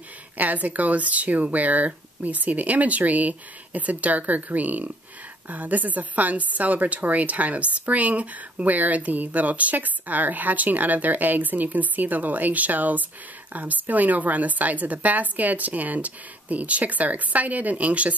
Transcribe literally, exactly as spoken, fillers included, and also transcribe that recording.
As it goes to where we see the imagery, it's a darker green. Uh, this is a fun celebratory time of spring where the little chicks are hatching out of their eggs, and you can see the little eggshells um, spilling over on the sides of the basket, and the chicks are excited and anxious.